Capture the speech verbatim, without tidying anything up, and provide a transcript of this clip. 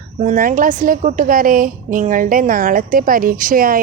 മൂന്നാം ക്ലാസ്സിലെ കൂട്ടുകാരെ, നിങ്ങളുടെ നാളത്തെ പരീക്ഷയായ.